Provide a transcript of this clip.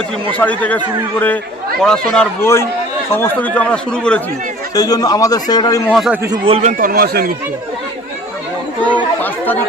মশারি থেকে শুরু করে পড়াশোনার বই সমস্ত কিছু আমরা শুরু করেছি। সেই জন্য আমাদের সেক্রেটারি মহাশয় কিছু বলবেন, তন্ময় সেনগুপ্ত। গত 5 তারিখ।